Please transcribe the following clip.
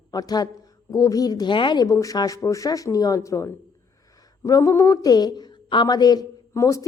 অর্থাৎ গভীর ধ্যান এবং শ্বাস প্রশ্বাস নিয়ন্ত্রণ। ব্রহ্ম মুহূর্তে আমাদের মস্তিষ্ক।